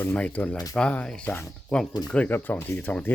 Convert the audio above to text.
ต้นไม้ต้นไหลไปสร้างความคุ้นเคยกับท้องที่ท้องที่